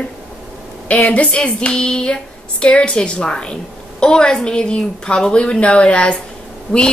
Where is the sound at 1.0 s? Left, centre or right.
Left.